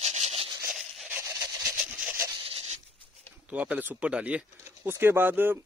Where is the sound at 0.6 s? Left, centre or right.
Centre.